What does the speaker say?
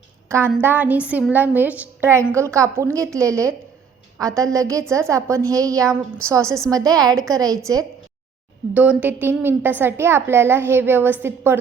कांदा आणि सिमला मिर्च ट्रायंगल कापून घेतलेले आहेत. आता लगेचच आपण हे या सॉसेसमध्ये ॲड करायचे. 2 ते 3 मिनटासाठी आपल्याला हे व्यवस्थित.